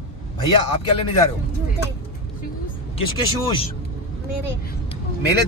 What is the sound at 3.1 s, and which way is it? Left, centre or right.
Speech, centre.